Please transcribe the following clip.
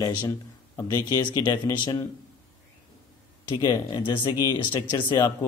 अब देखिए इसकी डेफिनेशन, ठीक है, जैसे कि स्ट्रक्चर से आपको।